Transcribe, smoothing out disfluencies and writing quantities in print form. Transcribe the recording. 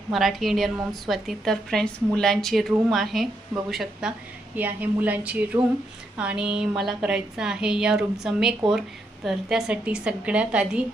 Marathi Indian Mom Swati. तर friends, मुलांची room आहे, बघू शकता, ही आहे मुलांची रूम आणि मला करायचं आहे या रूमचं मेकओव्हर. तर त्यासाठी सगळ्यात आधी